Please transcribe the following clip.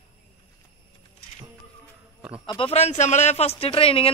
അപ്പൊ ഫ്രണ്ട്സ്, നമ്മളെ first training.